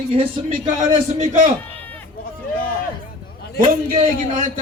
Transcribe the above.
얘기했습니까? 안 했습니까? 번개 얘기는 안 했다.